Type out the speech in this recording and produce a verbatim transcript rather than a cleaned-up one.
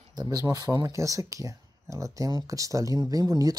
Da mesma forma que essa aqui, ó. Ela tem um cristalino bem bonito.